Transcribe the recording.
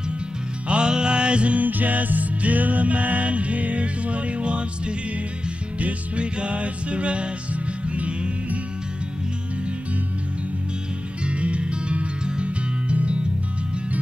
All lies and jest, still a man hears what he wants to hear, disregards the rest.